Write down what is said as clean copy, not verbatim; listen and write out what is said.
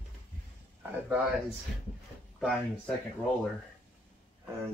I advise buying a second roller.